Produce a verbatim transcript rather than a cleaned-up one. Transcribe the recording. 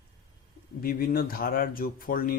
বিভিন্ন ধারার যোগফল।